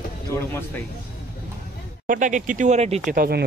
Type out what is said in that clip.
एवढं मस्त आहे. फटाके किती व्हरायटीचे आहेत अजून?